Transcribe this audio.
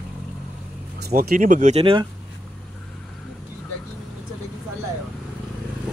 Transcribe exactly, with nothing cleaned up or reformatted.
Smoky ni burger macam mana? Daging macam daging salai tau.